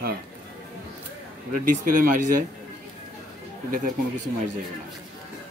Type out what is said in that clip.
হ্যাঁ, ওটা ডিসপ্লে মারি যায়, এটা তার কোনো কিছু মারি যাবে না।